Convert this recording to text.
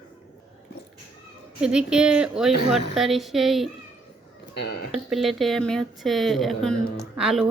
এদিকে ওই ভর্তার সেই প্লেটে আমি হচ্ছে এখন আলু।